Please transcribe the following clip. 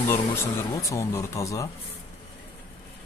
Салондорун көрсөңүздөр болот, салондору таза.